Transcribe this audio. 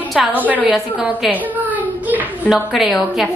Escuchado, pero yo así como que no creo que a